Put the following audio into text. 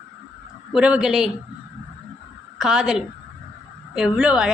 உறவுகளே, காதல் எவ்வளோ.